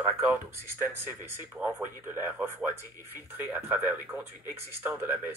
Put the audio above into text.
Raccorde au système CVC pour envoyer de l'air refroidi et filtré à travers les conduits existants de la maison.